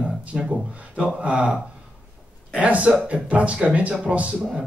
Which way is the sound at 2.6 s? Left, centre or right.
Right.